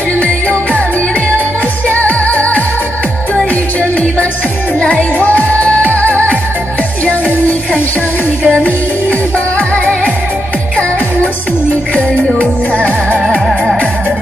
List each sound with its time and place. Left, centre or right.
0.2 s music: left
1.9 s music: left
5.2 s music: left
12.4 s music: left
13.3 s music: centre